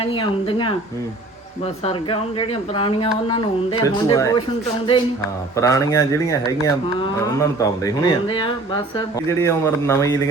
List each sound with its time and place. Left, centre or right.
0.0 s speech: centre
5.5 s speech: centre